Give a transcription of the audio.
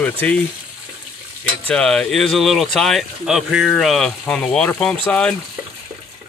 A T. It is a little tight up here on the water pump side.